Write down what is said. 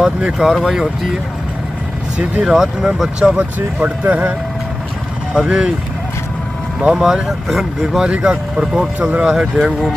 आदमी कार्रवाई होती है। सीधी रात में बच्चा बच्ची पढ़ते हैं। अभी महामारी बीमारी का प्रकोप चल रहा है, डेंगू।